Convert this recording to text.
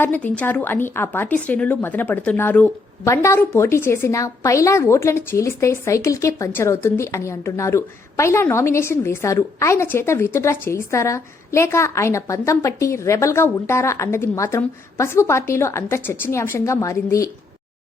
దించారు అని ఆ పార్టీ శ్రేణులు మదనపడుతున్నారు. బండారు పోటీ చేసినా పైలా ఓట్లను చీలిస్తే సైకిల్కే పంచర్ అవుతుంది అని అంటున్నారు. పైలా నామినేషన్ వేశారు. ఆయన చేత విత్డ్రా చేయిస్తారా లేక ఆయన పంతం పట్టి రెబల్గా ఉంటారా అన్నది మాత్రం పసుపు పార్టీలో అంత చర్చనీయాంశంగా మారింది.